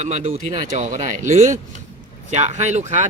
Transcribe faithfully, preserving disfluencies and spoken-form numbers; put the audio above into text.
มาดูที่หน้าจอก็ได้ หรือ จะให้ลูกค้า